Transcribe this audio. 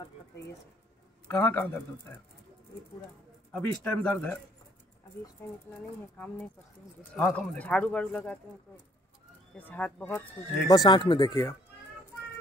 कहाँ कहाँ दर्द होता है? ये पूरा। अभी इस टाइम दर्द है? अभी इस टाइम इतना नहीं है, काम नहीं करते हैं, जैसे आँखों में झाड़ू वाड़ू लगाते हैं तो जैसे हाथ बहुत सूजन। बस आँख में देखिए आप।